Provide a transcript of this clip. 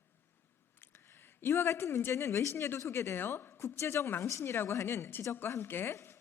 이와 같은 문제는 외신에도 소개되어 국제적 망신이라고 하는 지적과 함께